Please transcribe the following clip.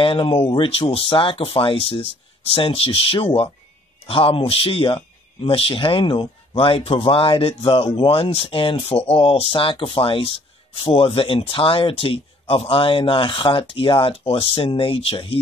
Animal ritual sacrifices since Yeshua, HaMoshiach, Meshicheinu, right, provided the once and for all sacrifice for the entirety of I and I Chatiyat, or sin nature. He